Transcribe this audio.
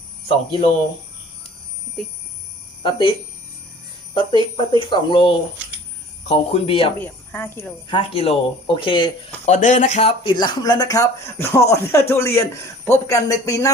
2 กิโล ติ๊ก ตาติ๊กตาติ๊กป้าติ๊ก2 โล ของคุณเบียบ เบียบ5 กิโล 5 กิโล โอเค ออเดอร์นะครับปิดรับแล้วนะครับ รอออเดอร์ทุเรียน พบกันในปีหน้า